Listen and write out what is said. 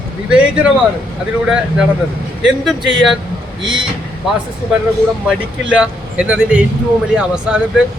വിവേചനമാണ് അതിലൂടെ നടന്നത്. എന്തും ചെയ്യാൻ ഈ ഫാസിസ്റ്റ് ഭരണകൂടം മടിക്കില്ല എന്നതിന്റെ ഏറ്റവും വലിയ അവസാനത്തെ.